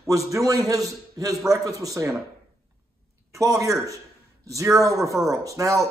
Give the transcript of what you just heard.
Was doing his Breakfast with Santa. 12 years, zero referrals. Now,